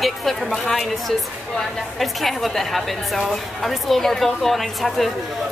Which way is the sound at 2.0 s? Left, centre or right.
Centre.